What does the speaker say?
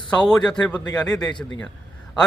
100 جتھے بندیاں نیں دیش دیاں۔